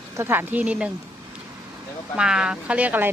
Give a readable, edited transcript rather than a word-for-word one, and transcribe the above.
สถานที่นิดนึง มาเขาเรียกอะไร